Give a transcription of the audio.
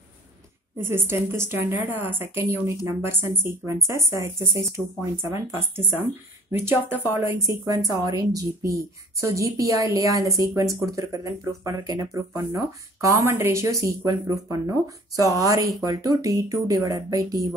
This is 10th standard, second unit, numbers and sequences, exercise 2.7, first sum. Which of the following sequence are in GP? So GP ஆ இல்லையா இந்த sequence கொடுத்துருக்கிறதுன்னு proof பண்ணுறதுக்கு என்ன proof பண்ணணும்? Common ratios equal proof பண்ணணும். So R equal to T2 divided by T1.